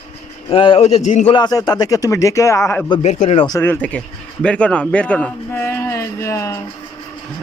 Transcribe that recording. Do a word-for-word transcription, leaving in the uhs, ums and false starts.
আহ, ওই যে জিনগুলো আছে তাদেরকে তুমি ডেকে আ- বের করে নাও, শরীর থেকে বের করে নাও, বের করে নাও। বের হয়ে যাও।